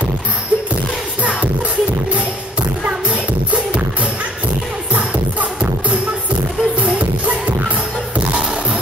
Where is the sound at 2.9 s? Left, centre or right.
Right.